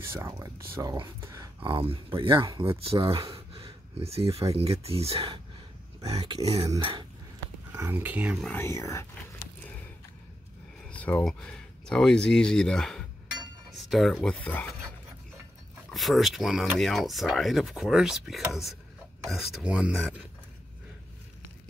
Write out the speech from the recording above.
Solid. So, but yeah, let me see if I can get these back in on camera here. So it's always easy to start with the first one on the outside, of course, because that's the one that